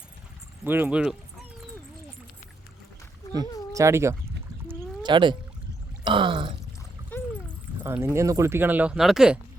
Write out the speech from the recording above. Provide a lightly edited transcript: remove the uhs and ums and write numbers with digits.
വീഴും വീഴും. ചാടിക്കോ, ചാട്. ആ ആ നിന്നെ ഒന്ന് കുളിപ്പിക്കണല്ലോ. നടക്ക്.